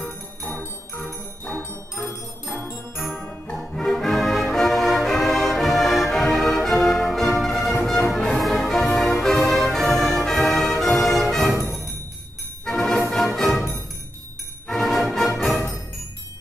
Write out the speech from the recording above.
(no speech)